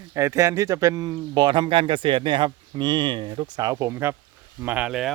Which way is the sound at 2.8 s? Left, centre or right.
Right.